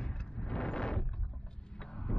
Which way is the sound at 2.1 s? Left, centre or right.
Left.